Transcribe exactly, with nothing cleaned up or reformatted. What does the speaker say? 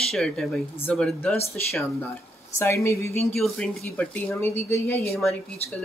Shirt है भाई, जबरदस्त शानदार। साइड में वीविंग की और प्रिंट की पट्टी हमें दी गई है। ये हमारी पीच कलर।